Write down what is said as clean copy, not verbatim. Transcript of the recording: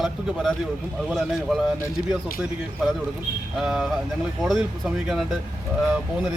കളക്ടർക്ക് പരാതി കൊടുക്കും. അതുപോലെ തന്നെ NGBS സൊസൈറ്റിക്ക് പരാതി കൊടുക്കും. ഞങ്ങൾ കോടതിയിൽ സമീപിക്കാനായിട്ട് പോകുന്ന.